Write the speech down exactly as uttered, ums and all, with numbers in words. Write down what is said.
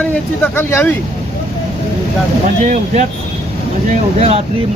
याची दखल घ्यावी. म्हणजे उद्याच, म्हणजे उद्या रात्री.